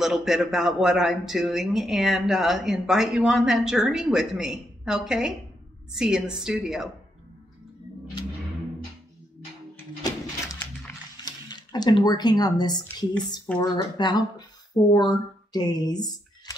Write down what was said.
Little bit about what I'm doing and invite you on that journey with me. Okay? See you in the studio. I've been working on this piece for about 4 days.